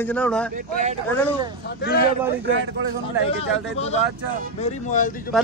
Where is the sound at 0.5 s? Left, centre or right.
Right.